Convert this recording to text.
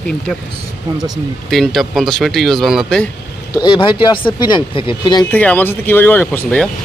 3টা 50 minute. 3টা 50 minute US বাংলাতে। তো এই ভাইটি আসছে পিনাং থেকে। পিনাং থেকে আমার সাথে কীভাবে যোগাযোগ করছেন ভাইয়া?